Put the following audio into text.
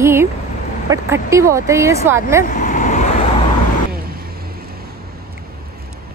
But खट्टी बहुत है ये स्वाद में।